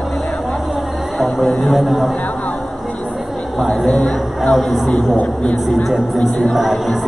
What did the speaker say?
ปอมเมอเรเนียนนะครับ หมายเลข L 146 147 148 1